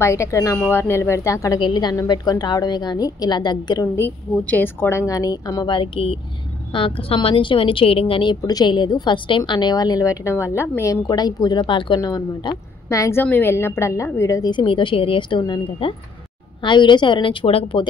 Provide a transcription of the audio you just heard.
బయట ఎక్కడైనా అమ్మవారు నిలబెడితే అక్కడికి వెళ్ళి దండం పెట్టుకొని రావడమే కానీ ఇలా దగ్గరుండి పూజ చేసుకోవడం కానీ అమ్మవారికి సంబంధించినవన్నీ చేయడం కానీ ఎప్పుడు చేయలేదు. ఫస్ట్ టైం అన్నయ్య వాళ్ళు నిలబెట్టడం వల్ల మేము కూడా ఈ పూజలో పాల్గొన్నాం అనమాట. మ్యాక్సిమం మేము వెళ్ళినప్పుడల్లా వీడియో తీసి మీతో షేర్ చేస్తూ ఉన్నాను కదా. ఆ వీడియోస్ ఎవరైనా చూడకపోతే